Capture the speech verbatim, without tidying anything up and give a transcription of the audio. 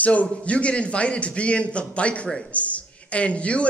So you get invited to be in the bike race, and you